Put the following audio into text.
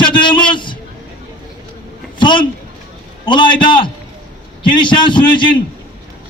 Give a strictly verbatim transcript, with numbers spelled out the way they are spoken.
Yaşadığımız son olayda gelişen sürecin.